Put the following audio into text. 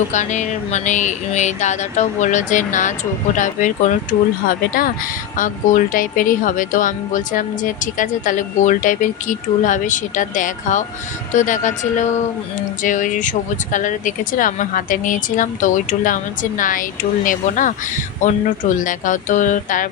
দোকানের মানে এই দাদাটাও বললো যে না, চৌকো টাইপের কোনো টুল হবে না, গোল টাইপেরই হবে। তো আমি বলছিলাম যে ঠিক আছে, তাহলে গোল টাইপের কী টুল হবে সেটা দেখাও। তো দেখাচ্ছিলো যে ওই যে সবুজ কালারের দেখেছিলাম, আমার হাতে নিয়েছিলাম। তো ওই টুলটা আমি বলছি না, এই টুল নেবো না, অন্য টুল দেখাও। তো তার।